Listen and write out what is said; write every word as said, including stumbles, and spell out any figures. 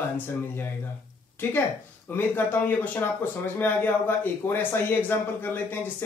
Answer मिल जाएगा। ठीक है, उम्मीद करता हूं ये क्वेश्चन आपको समझ में आ गया होगा। एक और ऐसा ही एग्जांपल कर लेते हैं जिससे।